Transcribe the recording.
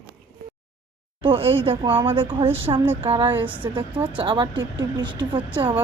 তো এই দেখো আমাদের ঘরের সামনে কারা এসছে দেখতে পাচ্ছ? আবার টিপ টিপ বৃষ্টি পড়ছে, আবার।